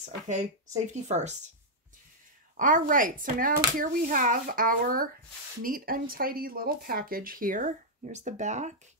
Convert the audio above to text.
Okay, safety first. All right, so now here we have our neat and tidy little package here. Here's the back.